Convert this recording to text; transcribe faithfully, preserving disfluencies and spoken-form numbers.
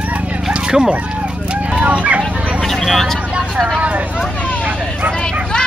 Come on.